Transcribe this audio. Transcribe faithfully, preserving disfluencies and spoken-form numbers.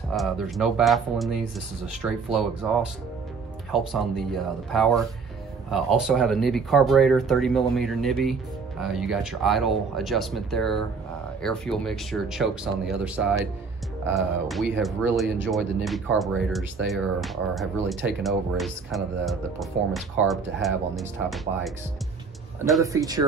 Uh, there's no baffle in these. This is a straight flow exhaust. Helps on the, uh, the power. Uh, also have a Nibbi carburetor, thirty millimeter Nibbi. Uh, you got your idle adjustment there, uh, air fuel mixture, chokes on the other side. Uh, we have really enjoyed the Nibbi carburetors. They are, are have really taken over as kind of the, the performance carb to have on these type of bikes. Another feature